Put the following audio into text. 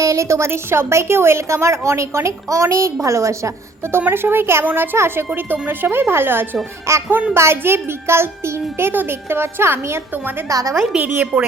চ্যানেলে তোমাদের সবাইকে welcome আর অনেক অনেক অনেক ভালোবাসা। তো তোমরা সবাই কেমন আছো? আশা করি তোমরা সবাই ভালো আছো। এখন বাজে বিকাল 3টে। তো দেখতে পাচ্ছ আমি আর তোমাদের দাদাভাই বেরিয়ে পড়ে।